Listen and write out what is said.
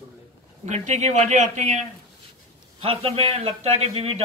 घंटी की आवाज़ें आती हैं, हर समय लगता है कि बीवी।